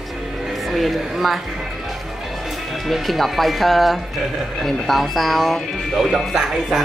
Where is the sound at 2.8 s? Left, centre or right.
Centre.